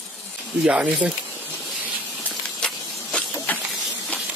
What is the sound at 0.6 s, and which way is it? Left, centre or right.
Speech, centre.